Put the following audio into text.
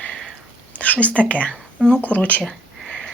Щось таке. Ну, коротше.